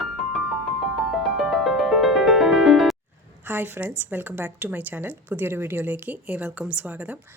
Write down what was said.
Hi friends, welcome back to my channel. പുതിയൊരു വീഡിയോയിലേക്ക് ഏവർക്കും സ്വാഗതം.